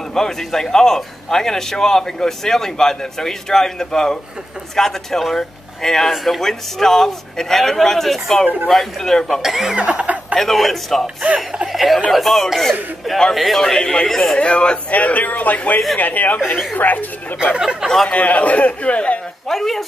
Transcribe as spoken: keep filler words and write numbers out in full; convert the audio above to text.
The boats. He's like, oh, I'm gonna show off and go sailing by them. So he's driving the boat. He's got the tiller, and the wind stops, and Evan runs his boat right into their boat. And the wind stops. And their boats are floating like this. And they were like waving at him, and he crashes into the boat. And Great. Why do we have